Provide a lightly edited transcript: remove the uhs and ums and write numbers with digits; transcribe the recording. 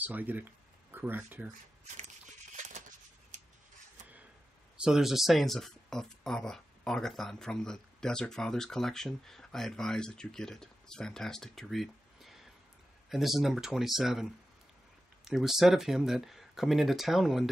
So I get it correct here. So there's a Sayings of Abba Agathon from the Desert Fathers collection. I advise that you get it. It's fantastic to read. And this is number 27. It was said of him that coming into town one